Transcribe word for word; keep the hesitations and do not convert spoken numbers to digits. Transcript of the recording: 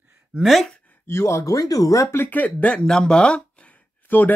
Next, you are going to replicate that number so that